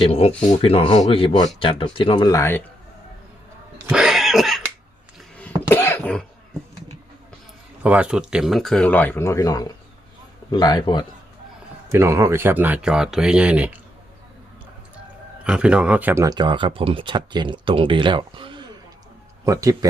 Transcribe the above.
ต็มของปู่พี่น้องเฮาคือสิบ่จัดดอกที่เนาะมันหลาย เพราะว่าชุดเต็มมันเครื่องร้อยพุ่นเนาะพี่น้อง หลายโพด พี่น้องเฮาก็แคปหน้าจอตัวใหญ่นี่ พี่น้องเฮาแคปหน้าจอครับผม ชัดเจนตรงดีแล้ว งวดที่